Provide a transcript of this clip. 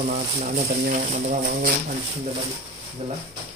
நான் தான் தனியாக நம்ம தான் வாங்கணும்னு நினச்சி இந்த மாதிரி இதெல்லாம்.